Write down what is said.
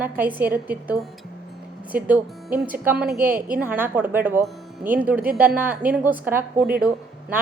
ಕೈ ಸೇರುತ್ತಿತ್ತು. ಸಿದ್ದು, ನಿಮ್ಮ ಚಿಕ್ಕಮ್ಮನಿಗೆ ಇನ್ನು ಹಣ ಕೊಡಬೇಡವೋ? ನೀನು ದುಡ್ದಿದ್ದನ್ನು ನಿನಗೋಸ್ಕರ ಕೂಡಿಡು.